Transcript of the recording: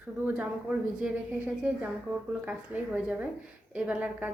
শুধু জামাকাপড় ভিজিয়ে রেখে এসেছি, জামাকাপড়গুলো কাচলেই হয়ে যাবে। এবেলার কাজ।